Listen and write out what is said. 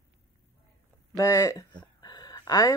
But I